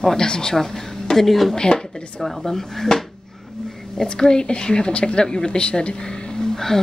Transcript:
Oh, it doesn't show up. The new Panic at the Disco album. It's great. If you haven't checked it out, you really should.